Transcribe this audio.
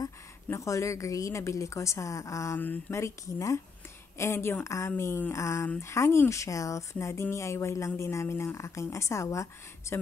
Na color gray na bili ko sa Marikina. And yung aming hanging shelf na diniIY lang din namin ng aking asawa. So,